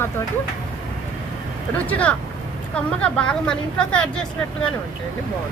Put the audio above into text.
తోటి రుచిగా కమ్మగా బాగా మన ఇంట్లో తయారు చేసినట్లుగానే ఉంటాయండి, బాగుంది.